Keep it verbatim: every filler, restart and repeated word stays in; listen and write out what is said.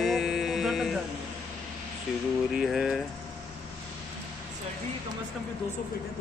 उधर तक जा रही है। शुरू हो रही है। सर जी, कम से कम भी दो सौ फीट है।